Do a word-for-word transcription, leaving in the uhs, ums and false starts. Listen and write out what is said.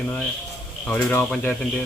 ആവൂർ ഗ്രാമപഞ്ചായത്തിന്റെ.